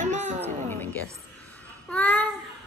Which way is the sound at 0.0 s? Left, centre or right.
Right.